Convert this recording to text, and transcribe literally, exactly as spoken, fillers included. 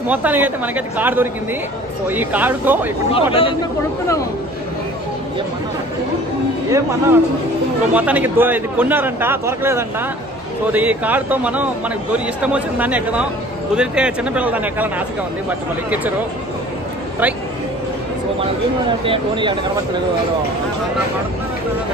మొత్తానికి అయితే మనకైతే కార్డు దొరికింది. సో ఈ కార్డుతో ఇప్పుడు ఏమన్నా సో మొత్తానికి ఇది కొన్నారంట, దొరకలేదంట. సో ఈ కార్డుతో మనం మనకు దొరి ఇష్టం వచ్చిన దాన్ని ఎక్కుదాం. కుదిరితే చిన్నపిల్లల దాన్ని ఎక్కాలని ఆశగా ఉంది, బట్ వాళ్ళు ఎక్కించరు. ట్రై. సో మన యూనియన్ అంటే టోనీ అక్కడ కనబడట్లేదు.